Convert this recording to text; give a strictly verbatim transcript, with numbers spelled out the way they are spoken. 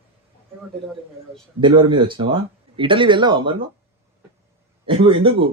Delivery మీద వచ్చిన. Delivery మీద వచ్చినావా? ఇటలీ వెళ్ళావా మరి నువ్వు? ఎందుకు?